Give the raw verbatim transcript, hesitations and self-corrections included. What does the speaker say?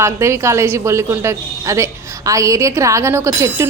Vagdevi college Bollikunta అదే ఆ ఏరియాకి రాగానే ఒక చెట్టు.